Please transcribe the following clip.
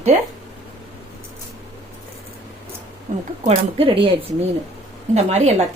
நமக்கு குழம்புக்கு ரெடி ஆயிடுச்சு மீன். இந்த மாதிரி எல்லாத்தையும்.